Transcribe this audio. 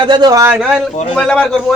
দে তো ভাই, না মোবাইল বার করবো।